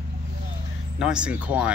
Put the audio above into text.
Nice and quiet.